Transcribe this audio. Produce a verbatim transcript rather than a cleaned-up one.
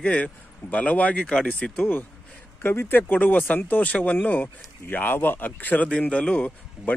ಬಲವಾಗಿ ಕಾಡಿಸಿತು. ಕವಿತೆ ಕೊಡುವ ಸಂತೋಷವನ್ನು ಯಾವ ಅಕ್ಷರದಿಂದಲೂ.